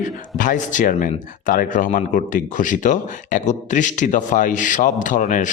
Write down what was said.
Vice chairman Tarique Rahman কর্তৃক ঘোষিত 31টি দফায় সব ধরনের।